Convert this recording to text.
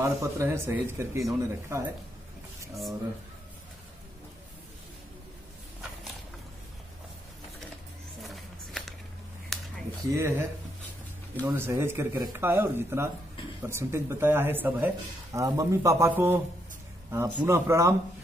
प्रमाण पत्र है, सहेज करके इन्होंने रखा है। और देखिए है, इन्होंने सहेज करके रखा है और जितना परसेंटेज बताया है सब है। मम्मी पापा को पुनः प्रणाम।